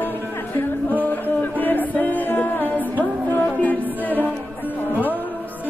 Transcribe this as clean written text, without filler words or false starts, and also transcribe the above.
Bo to pierwszy raz, bo to pierwszy raz.